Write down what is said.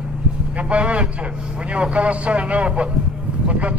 И поверьте, у него колоссальный опыт.